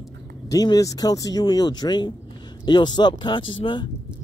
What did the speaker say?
Demons come to you in your dream, in your subconscious, man.